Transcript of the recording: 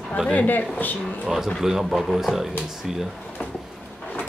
Other than that, she... Oh, it's blowing up bubbles, you can see.